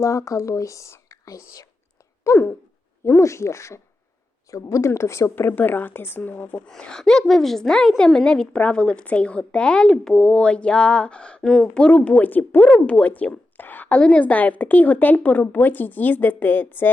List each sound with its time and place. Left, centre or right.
0.0 s speech: left
2.2 s a woman's voice: left
5.3 s a woman's voice: left
6.7 s a woman's voice: centre
11.9 s a woman's voice: left